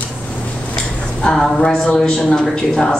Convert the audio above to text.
Resolution number 2000.